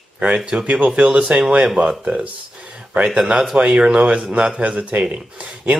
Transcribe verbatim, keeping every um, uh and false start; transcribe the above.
Right? Two people feel the same way about this, right? And that's why you're no, not hesitating. In